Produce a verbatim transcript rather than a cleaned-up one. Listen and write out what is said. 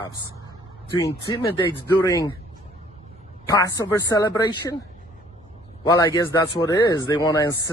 To intimidate during Passover celebration? Well, I guess that's what it is. They want to.